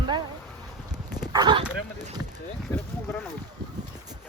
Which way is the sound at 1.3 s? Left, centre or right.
Centre.